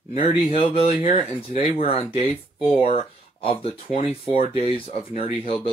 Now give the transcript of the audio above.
Nerdy Hillbilly here, and today we're on day 4 of the 24 days of Nerdy Hillbilly.